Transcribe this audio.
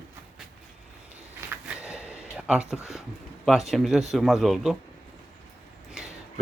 Artık bahçemize sığmaz oldu.